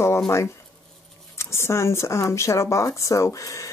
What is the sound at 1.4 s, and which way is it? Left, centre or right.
Speech, left.